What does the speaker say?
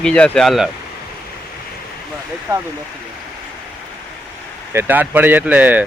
લાગી જશે હાલત. દેખાતું નથી. કે ટાટ પડી એટલે.